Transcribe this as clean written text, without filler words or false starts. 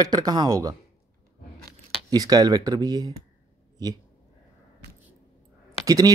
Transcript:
Vector कहाँ होगा? इसका एल वेक्टर भी ये है, ये कितनी।